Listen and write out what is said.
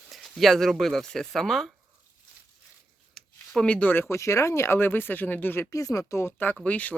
Я зробила все сама. Помідори хоч і ранні, але висаджені дуже пізно, то так вийшло.